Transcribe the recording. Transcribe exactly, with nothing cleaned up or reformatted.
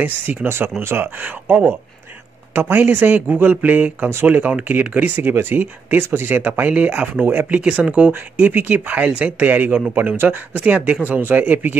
सिक्न सक्नुहुन्छ। अब तपाईले चाहिँ Google Play console account create गरिसकेपछि त्यसपछि चाहिँ तपाईले आफ्नो एप्लिकेसनको एपीके फाइल चाहिँ तयारी गर्नुपर्ने हुन्छ। जस्तै यहाँ देख्न सक्नुहुन्छ एपीके।